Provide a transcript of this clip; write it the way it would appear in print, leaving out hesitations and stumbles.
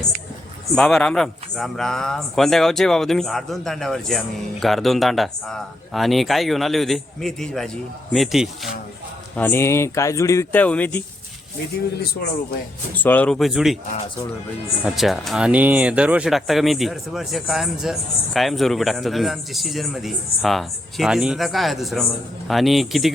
बाबा, राम राम. राम राम. कोणत्या गावचे बाबा तुम्ही? गारदोन तांड्यावरचे आम्ही. गारदोन तांडा. हा. आणि काय घेऊन आले होते? मेथीची भाजी. मेथी. हा. आणि काय जुडी विकताय हो मेथी? मेथी विकली 16 रुपये. 16 रुपये जुडी. हा, 16 रुपये. अच्छा, आणि दरवर्षी टाकता का मेथी? दर वर्ष कायमच. कायमस्वरूपी टाकता तुम्ही? आमच्या सीजन मध्ये. हा. आणि शेती धंदा काय आहे दुसरा मग? आणि किती?